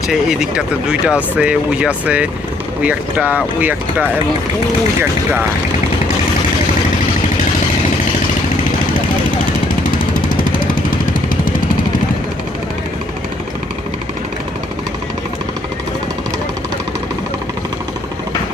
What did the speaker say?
এই দিকটাতে দুইটা আছে, ওই আছে, ওই একটা, ওই একটা এবং ওই একটা।